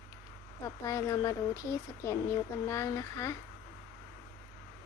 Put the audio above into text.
ต่อไปเรามาดูที่สแกนนิ้วกันบ้างนะคะ